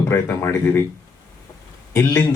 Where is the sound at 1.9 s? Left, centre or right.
Left.